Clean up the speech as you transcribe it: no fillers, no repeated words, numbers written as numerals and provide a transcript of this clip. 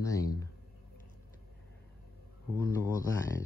Name. I wonder what that is.